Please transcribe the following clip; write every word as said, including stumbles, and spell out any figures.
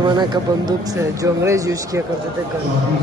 जमाना का बंदूक से जो अंग्रेज यूज किया करते थे गन।